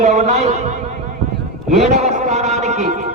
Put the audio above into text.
ఉన్నాయి. 7వ స్థానానికి.